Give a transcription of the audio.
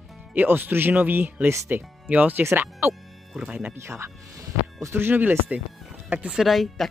I ostružinový listy. Jo, z těch se dá, au, kurva, jedna píchava. Ostružinový listy. Tak ty se dají.